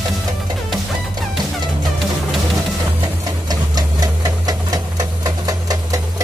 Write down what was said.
(no speech)